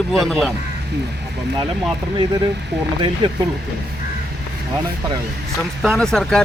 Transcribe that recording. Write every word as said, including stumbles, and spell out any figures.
പോകാന്നുള്ളതാണ്. ഉം. അപ്പം എന്നാലും മാത്രമേ ഇതൊരു പൂർണ്ണതയിലേക്ക് എത്തുള്ളൂ. അതാണ് പറയാനുള്ളത്. സംസ്ഥാന സർക്കാർ.